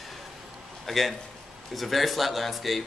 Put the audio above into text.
Again, it was a very flat landscape.